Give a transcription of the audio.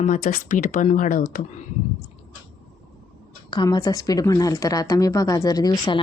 कामाचा स्पीड पण वाढवतो. कामाचा स्पीड म्हणाल तर आता मी बघा, जर दिवसाला.